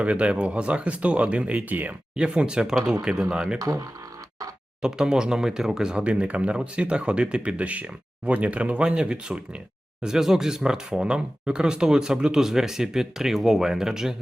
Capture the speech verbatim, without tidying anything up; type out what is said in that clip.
Відповідає вологозахисту один A T M. Є функція продувки динаміку, тобто можна мити руки з годинником на руці та ходити під дощем. Водні тренування відсутні. Зв'язок зі смартфоном використовується Bluetooth версії п'ять три Low Energy.